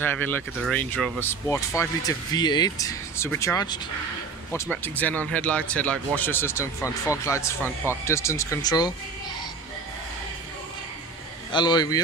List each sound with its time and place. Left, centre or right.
0.0 s speech: centre
7.6 s speech: centre
8.0 s speech: centre
11.5 s speech: centre